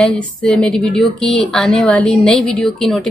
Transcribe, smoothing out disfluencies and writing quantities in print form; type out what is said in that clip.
जिससे मेरी वीडियो की आने वाली नई वीडियो की नोटिफिकेशन।